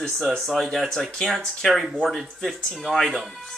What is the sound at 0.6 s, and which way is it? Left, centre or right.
A man's voice, centre.